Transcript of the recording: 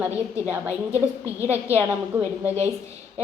അറിയത്തില്ല. ഭയങ്കര സ്പീഡൊക്കെയാണ് നമുക്ക് വരുന്നത് ഗൈസ്.